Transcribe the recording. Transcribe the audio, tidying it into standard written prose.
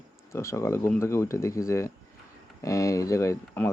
তো সকালে ঘুম থেকে উঠে দেখি যে এই জায়গায় আমাদের।